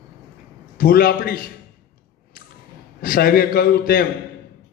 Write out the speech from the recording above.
ભૂલ આપણી છે. સાહેબે કહ્યું તેમ.